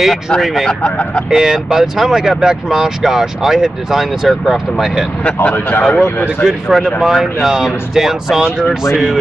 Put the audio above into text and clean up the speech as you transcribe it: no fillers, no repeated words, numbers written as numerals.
Daydreaming, and by the time I got back from Oshkosh, I had designed this aircraft in my head. I worked with a good friend of mine, Dan Saunders, who